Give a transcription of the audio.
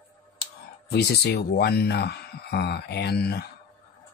VCC 1 and.